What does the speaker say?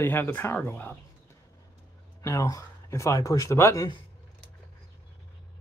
You have the power go out. Now, if I push the button,